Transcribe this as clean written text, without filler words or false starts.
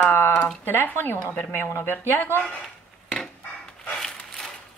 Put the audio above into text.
Telefoni, uno per me e uno per Diego.